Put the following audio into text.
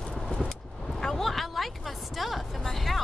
I like my stuff in my house.